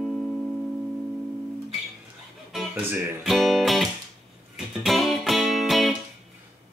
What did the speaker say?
等陣。